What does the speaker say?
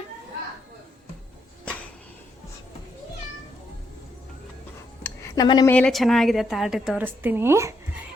ನಮ್ಮನೆ ಮೇಲೆ ಚೆನ್ನಾಗಿದೆ, ತಾಳ್ರಿ ತೋರಿಸ್ತೀನಿ.